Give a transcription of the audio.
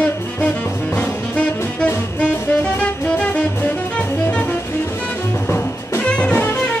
(no speech)